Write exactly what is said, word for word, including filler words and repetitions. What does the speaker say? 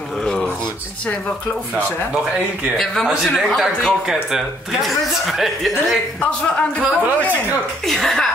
Goed. Het zijn wel kloofjes, hè? Nou, nog één keer. Als je Ja, we moeten hem alle denkt aan drie- kroketten. drie, twee, één. Als we aan de koningin. Broodje kroket. Ja.